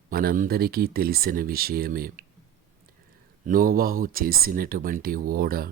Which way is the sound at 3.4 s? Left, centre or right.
Right.